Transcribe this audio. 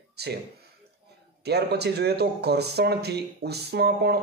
છે. ત્યાર પછી જોઈએ તો ઘર્ષણથી ઉષ્મા પણ.